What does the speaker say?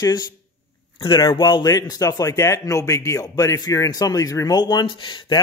That are well lit and stuff like that, no big deal. But if you're in some of these remote ones, that